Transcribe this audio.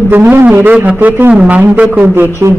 दुनिया मेरे हकीकी नुमाइंदे को देखेगी।